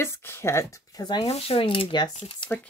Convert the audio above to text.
This kit, because I am showing you, yes, it's the